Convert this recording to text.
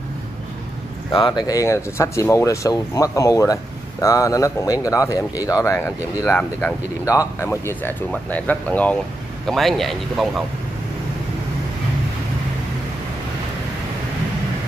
Đó, trên cái yên sách xì mu đây, su mất cái mu rồi đây. Đó, nó nứt một miếng cho đó thì em chỉ rõ ràng anh chị em đi làm thì cần chỉ điểm đó, em mới chia sẻ su mắt này rất là ngon, cái máy nhẹ như cái bông hồng.